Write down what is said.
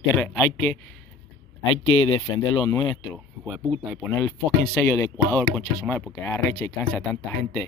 Hay que defender lo nuestro, hijo de puta, y poner el fucking sello de Ecuador, concha su madre, porque arrecha y cansa a tanta gente.